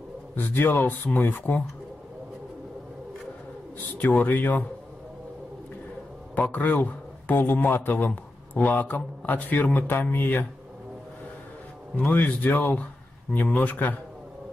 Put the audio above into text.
Сделал смывку, стер ее, покрыл полуматовым лаком от фирмы Tamiya. Ну и сделал немножко